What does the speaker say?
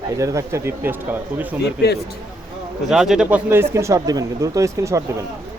এই যেটা থাকছে deep paste colour, খুবই সুন্দর কিন্তু। তো যার যেটা পছন্দ স্ক্রিনশট দিবেন, দ্রুত স্ক্রিনশট দিবেন।